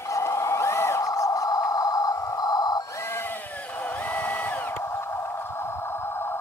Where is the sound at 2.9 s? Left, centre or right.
Left.